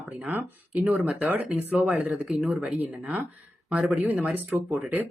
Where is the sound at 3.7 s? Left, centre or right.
Right.